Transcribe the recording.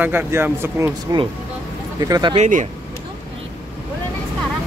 Berangkat jam 10.10. Ya, kereta api ini ya? Boleh naik sekarang.